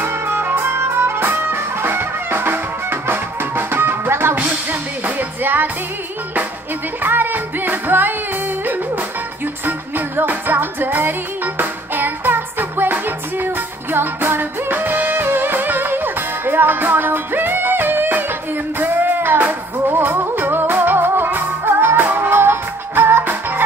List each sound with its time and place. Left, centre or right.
0.0 s music: right
4.4 s music: right
7.0 s music: right
9.7 s music: right